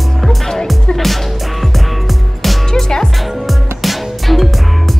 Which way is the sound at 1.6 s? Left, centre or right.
Centre.